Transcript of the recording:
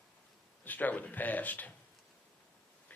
Let's start with the past.